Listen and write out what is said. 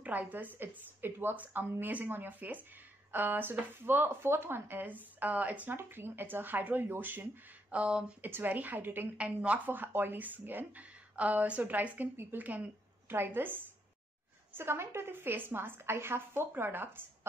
Try this. It works amazing on your face. So the fourth one is, it's not a cream, it's a Hydrolotion. It's very hydrating and not for oily skin. So dry skin people can try this. So coming to the face mask, I have four products.